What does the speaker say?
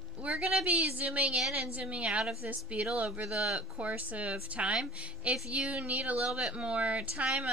We're going to be zooming in and zooming out of this beetle over the course of time. If you need a little bit more time,